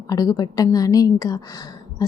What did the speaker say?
అడుగు పెట్టంగానే ఇంకా.